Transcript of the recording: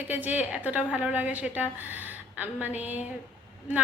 যে এতটা ভালো লাগে সেটা মানে না।